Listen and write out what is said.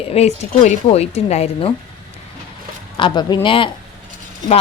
Waste കോരി പോയിട്ടുണ്ടായിരുന്നു. അപ്പോൾ പിന്നെ.